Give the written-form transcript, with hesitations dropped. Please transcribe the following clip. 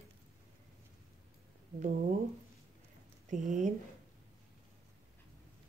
2 3।